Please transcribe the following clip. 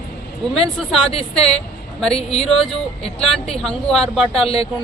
Women's సాధిస్తే మరి ఈరోజు ఎట్లాంటి హంగు ఆర్భాటాలు లేకుండా.